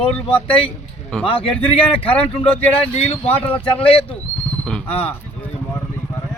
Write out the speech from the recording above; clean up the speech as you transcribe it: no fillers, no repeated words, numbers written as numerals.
బోర్లు పోతాయి. మాకు ఎదురుగానే కరెంట్ ఉండొద్దు, ఈడ నీళ్ళు మోటార్లు చెరలేదు.